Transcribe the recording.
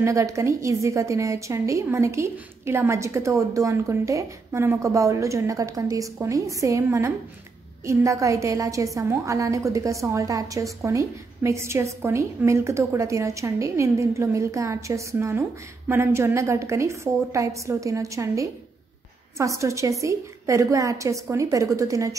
జొన్న గట్కని ఈజీగా తినేయొచ్చండి. మనకి ఇలా మజ్జిగతో వద్దు అనుకుంటే మనం ఒక బౌల్లో జొన్న గట్కని తీసుకొని సేమ్ మనం ఇందాక అయితే ఎలా చేసామో అలానే కొద్దిగా సాల్ట్ యాడ్ చేసుకొని మిక్స్ చేసుకొని మిల్క్తో కూడా తినొచ్చండి. నేను దీంట్లో మిల్క్ యాడ్ చేస్తున్నాను. మనం జొన్న గట్కని 4 టైప్స్లో తినొచ్చండి. ఫస్ట్ వచ్చేసి పెరుగు యాడ్ చేసుకొని పెరుగుతో తినొచ్చు.